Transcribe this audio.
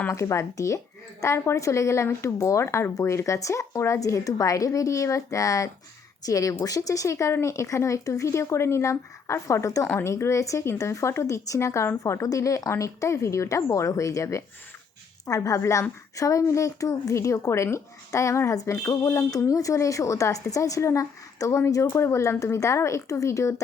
আমাকে বাদ দিয়ে। তারপরে চলে গেলাম একটু বর আর বউয়ের কাছে। ওরা যেহেতু বাইরে বেরিয়ে এবার চেয়ারে বসেছে, সেই কারণে এখানেও একটু ভিডিও করে নিলাম। আর ফটো তো অনেক রয়েছে, কিন্তু আমি ফটো দিচ্ছি না, কারণ ফটো দিলে অনেকটাই ভিডিওটা বড় হয়ে যাবে। আর ভাবলাম সবাই মিলে একটু ভিডিও করে নিই, তাই আমার হাজব্যান্ডকেও বললাম তুমিও চলে এসো। ও তো আসতে চাইছিল না, তবু আমি জোর করে বললাম তুমি দাঁড়াও একটু ভিডিওটা।